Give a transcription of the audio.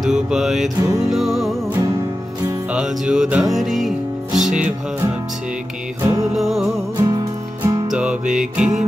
দুপায়ে ধুলো, আজও দাঁড়ি সে ভাবছে কি হলো, তবে কি।